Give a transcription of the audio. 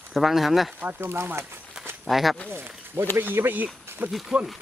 ระวังนะครับนะ ปลาจมหลังหมัด ไปครับ บ่จะไปอีกไปอีกมันติดคน